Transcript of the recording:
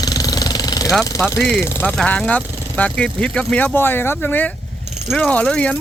นี่ครับปรับที่ปรับทางครับปากกิจผิดกับเมียบ่อยครับตรงนี้ เรื่องห่อเรื่องเหียน